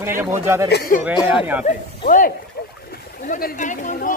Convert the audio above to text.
बहुत ज़्यादा रिस्क हो गए यार यहाँ पे।